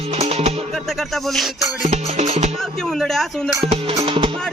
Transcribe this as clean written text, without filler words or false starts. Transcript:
करता करता बोलून चवडी गावठी उंदड्या उंदडा.